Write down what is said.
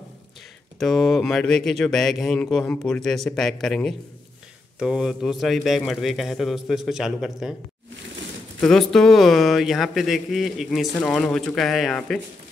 तो मडवे के जो बैग हैं इनको हम पूरी तरह से पैक करेंगे। तो दूसरा भी बैग मडवे का है, तो दोस्तों इसको चालू करते हैं। तो दोस्तों यहाँ पे देखिए इग्निशन ऑन हो चुका है यहाँ पे।